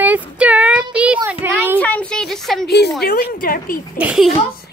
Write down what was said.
With derpy 9 times 8 is 71. He's doing derpy faces.